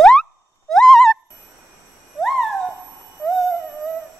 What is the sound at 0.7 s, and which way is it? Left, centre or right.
Owl, centre.